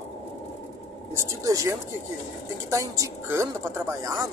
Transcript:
Esse tipo de gente que tem que estar indicando para trabalhar.